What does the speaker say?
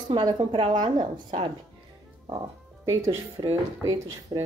Acostumada a comprar lá não, sabe? Ó, peito de frango,